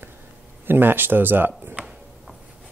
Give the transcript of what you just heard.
and match those up.